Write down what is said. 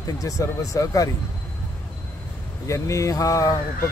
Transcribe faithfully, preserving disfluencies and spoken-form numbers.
त्यांचे सर्व सहकारी यांनी हा उपक्रम.